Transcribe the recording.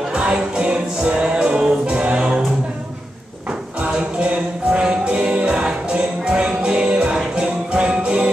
I can't settle down. I can crank it, I can crank it, I can crank it.